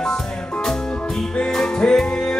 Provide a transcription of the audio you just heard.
Keep it.